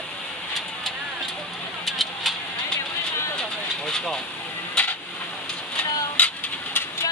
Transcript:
美味しそう。